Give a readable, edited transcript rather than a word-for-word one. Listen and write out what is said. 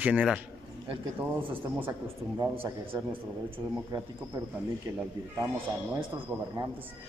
General. El que todos estemos acostumbrados a ejercer nuestro derecho democrático, pero también que le advirtamos a nuestros gobernantes.